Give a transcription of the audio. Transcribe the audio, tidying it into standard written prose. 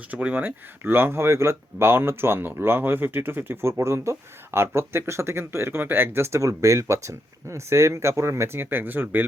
পরিমাণে। লং হবে এগুলো 52-54, লং হবে 52-54 পর্যন্ত। আর প্রত্যেকটার সাথে কিন্তু এরকম একটা অ্যাডজাস্টেবল বেল্ট পাচ্ছেন। সেম কাপড়ের ম্যাচিং একটা অ্যাডজাস্টেবল বেল্ট।